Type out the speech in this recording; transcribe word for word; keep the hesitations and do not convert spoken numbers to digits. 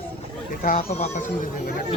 এটা তো বাতাস মেরে দেবে।